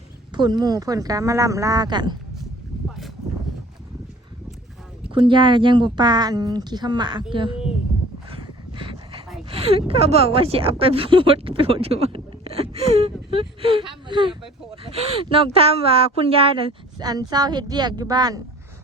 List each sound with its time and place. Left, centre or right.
0.3 s speech: centre
5.1 s speech: centre
8.3 s dog: centre
9.5 s speech: centre